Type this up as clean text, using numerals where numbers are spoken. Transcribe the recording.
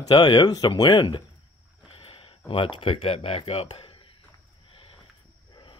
I tell you, it was some wind. I'll have to pick that back up.